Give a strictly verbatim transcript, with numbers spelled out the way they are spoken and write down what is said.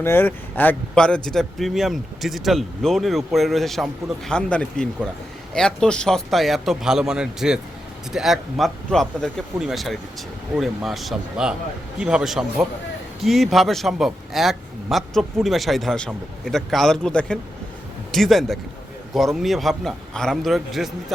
একবারে যেটা premium digital লোনের উপরে রয়েছে, সম্পূর্ণ খানদানি পিন করা। এত সস্তায় এত ভালো মানের ড্রেস, যেটা একমাত্র আপনাদেরকে পূর্ণিমা শাড়ি দিচ্ছে। ওরে মাশাল্লাহ, কিভাবে সম্ভব, কিভাবে সম্ভব? একমাত্র পূর্ণিমা শাড়ি ধারা সম্ভব। এটা কালারগুলো দেখেন, ডিজাইন দেখেন, গরম নিয়ে ভাবনা, আরামদায়ক ড্রেস নিতে।